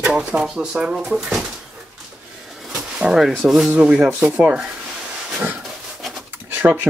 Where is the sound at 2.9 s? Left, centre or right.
Centre.